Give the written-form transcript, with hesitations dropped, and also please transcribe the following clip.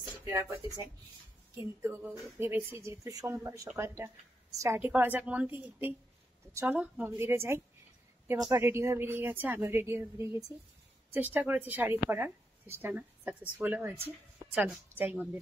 Prayer করতে চাই, কিন্তু ভেবেছি যেহেতু সোমবার সকালটা স্টার্টই করা যাক মন্দির। তো চলো মন্দিরে যাই। দেবাকর রেডি হয়ে বেরিয়ে গেছে, আমিও রেডি হয়ে বেরিয়ে গেছি। চেষ্টা করেছি শাড়ি পরার, চেষ্টা না সাকসেসফুলও হয়েছে। চলো যাই মন্দিরে।